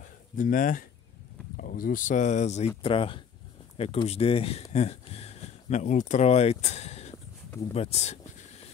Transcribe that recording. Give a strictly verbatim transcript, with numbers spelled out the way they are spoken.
Dne a ozvu se zítra, jako vždy, na ultralight vůbec.